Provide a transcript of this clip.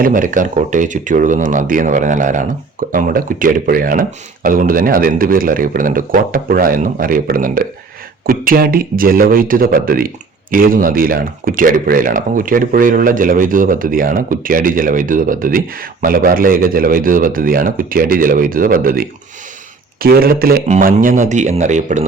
മരക്കാർ കോട്ടയെ ചുറ്റിയൊഴുകുന്ന നദി എന്ന് പറഞ്ഞാൽ ആരാണ്? നമ്മുടെ കുറ്റ്യാടിപ്പുഴയാണ്. അതുകൊണ്ട് തന്നെ അത് എന്ത് പേരിൽ അറിയപ്പെടുന്നുണ്ട്? കോട്ടപ്പുഴ എന്നും അറിയപ്പെടുന്നുണ്ട്. കുറ്റ്യാടി ജലവൈദ്യുത പദ്ധതി ഏതു നദിയിലാണ്? കുറ്റ്യാടിപ്പുഴയിലാണ്. അപ്പം കുറ്റ്യാടിപ്പുഴയിലുള്ള ജലവൈദ്യുത പദ്ധതിയാണ് കുറ്റ്യാടി ജലവൈദ്യുത പദ്ധതി. മലബാറിലെ ഏക ജലവൈദ്യുത പദ്ധതിയാണ് കുറ്റ്യാടി ജലവൈദ്യുത പദ്ധതി. കേരളത്തിലെ മഞ്ഞ നദി എന്നറിയപ്പെടുന്നത്